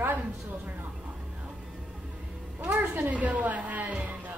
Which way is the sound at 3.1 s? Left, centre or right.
Right.